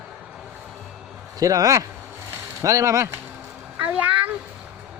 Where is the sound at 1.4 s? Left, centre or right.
Right.